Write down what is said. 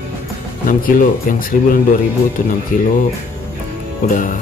6 kilo, yang 1000 dan 2000 itu 6 kilo udah.